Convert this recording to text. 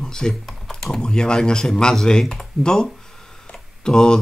Entonces, como ya van a ser más de 2, todos.